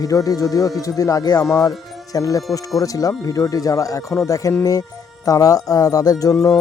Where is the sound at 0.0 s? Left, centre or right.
Left.